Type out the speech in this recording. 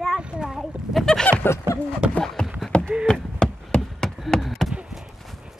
That's right.